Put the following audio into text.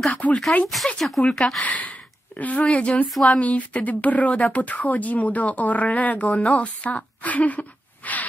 Kulka i trzecia kulka. Żuje dziąsłami i wtedy broda podchodzi mu do orlego nosa.